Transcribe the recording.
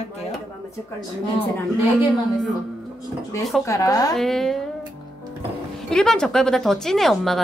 할게요. 젓갈 너무 냄새 나니까. 4개만 했어. 4숟가락. 네. 일반 젓갈보다 더 진해, 엄마가.